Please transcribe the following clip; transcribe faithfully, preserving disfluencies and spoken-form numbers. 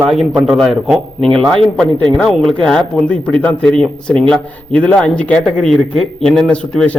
Login பண்ணுறதா இருக்கும். நீங்கள் லாகின் பண்ணிட்டீங்கன்னா உங்களுக்கு ஆப் வந்து இப்படி தான் தெரியும், சரிங்களா? இதில் அஞ்சு கேட்டகரி இருக்குது. என்னென்ன சுச்சுவேஷன்.